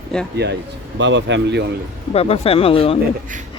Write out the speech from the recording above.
Yeah. Yeah, it's Baba family only. Baba family only.